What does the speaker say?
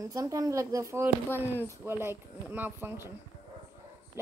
Sometimes like the forward buttons will like malfunction.